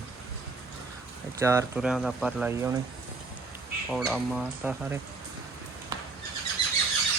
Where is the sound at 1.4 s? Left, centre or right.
Centre.